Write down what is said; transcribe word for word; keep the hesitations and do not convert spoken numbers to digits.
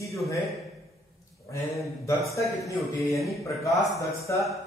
जो है दक्षता कितनी होती है, यानी प्रकाश दक्षता।